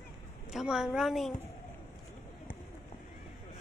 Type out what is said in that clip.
Come on, running.